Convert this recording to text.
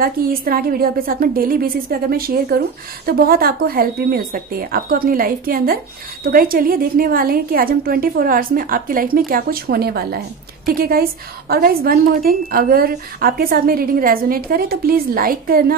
कि इस तरह की वीडियो आपके साथ में डेली बेसिस पे अगर मैं शेयर करूं तो बहुत आपको हेल्प भी मिल सकती है आपको अपनी लाइफ के अंदर। तो गाइस चलिए देखने वाले हैं कि आज हम 24 आवर्स में आपकी लाइफ में क्या कुछ होने वाला है, ठीक है गाइस। और guys one more thing, अगर आपके साथ में रीडिंग रेजोनेट करे तो प्लीज लाइक करना।